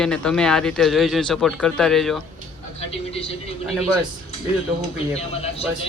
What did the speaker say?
અને તમે આ રીતે જોઈ જોઈને સપોર્ટ કરતા રહેજો. અને બસ, બીજું તો હું કહીએ, બસ.